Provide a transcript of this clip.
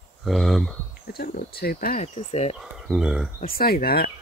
It don't look too bad, does it? No. I say that.